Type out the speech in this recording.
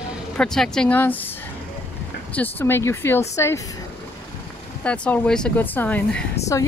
Protecting us, just to make you feel safe. That's always a good sign. So.